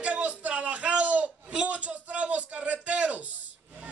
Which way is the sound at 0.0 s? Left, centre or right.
Right.